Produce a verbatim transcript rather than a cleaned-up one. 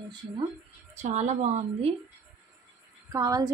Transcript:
చాలా బాగుంది. కావాల్సిన.